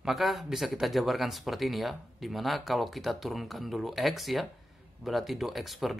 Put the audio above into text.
Maka bisa kita jabarkan seperti ini ya, dimana kalau kita turunkan dulu X ya, berarti do X per